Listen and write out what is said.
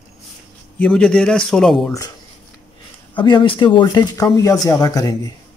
ये मुझे दे रहा है 16 वोल्ट। अभी हम इसके वोल्टेज कम या ज़्यादा करेंगे।